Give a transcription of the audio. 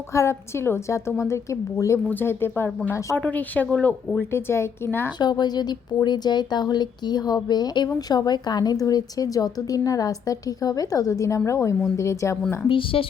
খারাপ ছিল যা তোমাদেরকে বলে বুঝাইতে পারবো না। অটোরিকশাগুলো উল্টে যায় কিনা, সবাই যদি পড়ে যায় তাহলে কি হবে, এবং সবাই কানে ধরেছে যতদিন না রাস্তা ঠিক হবে ততদিন আমরা ওই মন্দিরে যাব না। বিশ্বাস।